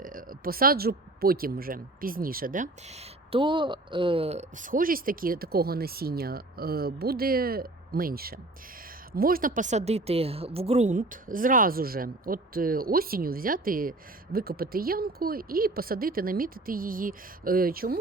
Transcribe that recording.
Посаджу потім вже, пізніше, да? То схожість такого насіння буде менше. Можна посадити в ґрунт зразу же, от осінню взяти, викопати ямку і посадити, намітити її. Чому?